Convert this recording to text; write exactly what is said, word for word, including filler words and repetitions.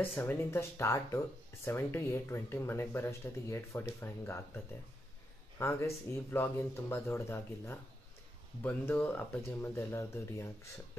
ಸೆವೆನಿಂದ start, seven to eight twenty. ಮನೆಗೆ ಬರೋಷ್ಟೊತ್ತಿಗೆ eight forty five ಹಂಗೆ ಆಗ್ತತೆ. ಹಾಗೆ ಈ ವ್ಲಾಗ್ ಏನು ತುಂಬ ದೊಡ್ಡದಾಗಿಲ್ಲ. ಬಂದು ಅಪ್ಪಾಜಿ ಅಮ್ಮದು ಎಲ್ಲರದು ರಿಯಾಕ್ಷನ್.